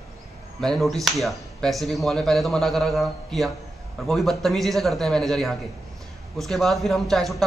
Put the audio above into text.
मैंने नोटिस किया Pacific mall में पहले तो मना करा किया, और वो भी बदतमीज़ी से करते हैं मैनेजर यहाँ के। उसके बाद फिर हम चाय सुट्टा।